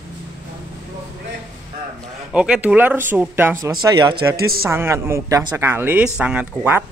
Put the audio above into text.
Oke dulur, sudah selesai ya. Jadi sangat mudah sekali, sangat kuat.